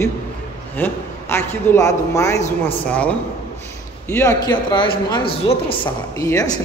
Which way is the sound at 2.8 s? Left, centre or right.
Centre.